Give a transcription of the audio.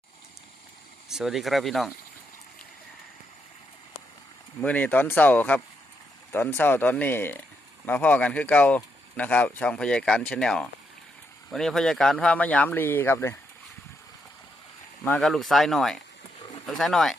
สวัสดีครับพี่น้อง มื้อนี้ตอนเช้าครับ ตอนเช้าตอนนี้มาพ้อกันคือเก่านะครับ ช่องพยาการ Channel วันนี้พยาการพามายามลีครับเนี่ย มากับลูกชายน้อย ลูกชายน้อย